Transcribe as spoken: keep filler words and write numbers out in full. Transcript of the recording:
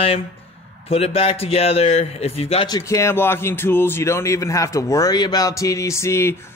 Put it back together. If you've got your cam locking tools, you don't even have to worry about T D C.